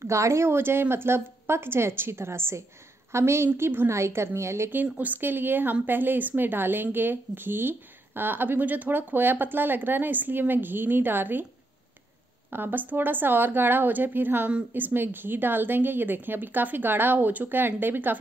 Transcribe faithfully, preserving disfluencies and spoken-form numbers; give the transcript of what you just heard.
गाढ़े हो जाए, मतलब पक जाए अच्छी तरह से, हमें इनकी भुनाई करनी है। लेकिन उसके लिए हम पहले इसमें डालेंगे घी। अभी मुझे थोड़ा खोया पतला लग रहा है ना, इसलिए मैं घी नहीं डाल रही। बस थोड़ा सा और गाढ़ा हो जाए फिर हम इसमें घी डाल देंगे। ये देखें अभी काफ़ी गाढ़ा हो चुका है, अंडे भी काफ़ी।